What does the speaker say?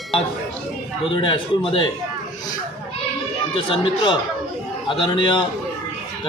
आज दोधवडे हायस्कूलमध्ये आमचे सन्मित्र आदरणीय.